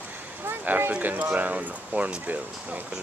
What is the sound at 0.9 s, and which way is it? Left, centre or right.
Speech, right.